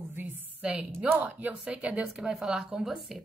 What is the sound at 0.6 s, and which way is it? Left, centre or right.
Speech, centre.